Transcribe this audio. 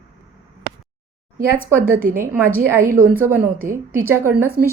याच पद्धतीने माझी आई लोणचं बनवते, तिच्याकडनंच मी.